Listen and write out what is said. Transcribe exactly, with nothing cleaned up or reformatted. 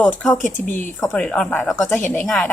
หลดเข้า เค ที บี Corporate Online เราก็จะเห็นได้ง่าย